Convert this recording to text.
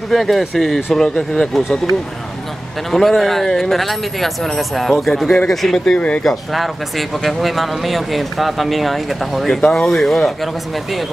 Tú tienes que decir sobre lo que se te acusa. No, tenemos que esperar las investigaciones que se hagan. Ok, ¿tú quieres que se investigue bien el caso? Claro que sí, porque es un hermano mío que está también ahí, que está jodido. Que está jodido, ¿verdad? Yo quiero que se investigue.